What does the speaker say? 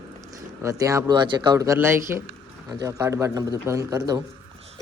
હવે ત્યાં આપણું આ ચેકઆઉટ કરી નાખીએ. જો કાર્ડ બાર્ડને બધું બંધ કરી દઉં.